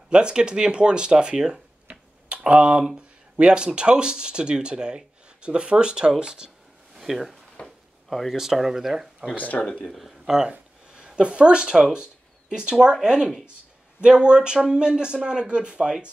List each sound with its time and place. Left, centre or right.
0.1 s speech: centre
7.0 s speech: centre
7.6 s a sound: centre
8.1 s speech: centre
8.4 s speech: centre
9.3 s speech: left
9.8 s speech: centre